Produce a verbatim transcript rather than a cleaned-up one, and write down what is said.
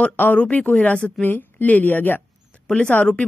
और आरोपी को हिरासत में ले लिया गया। पुलिस आरोपी।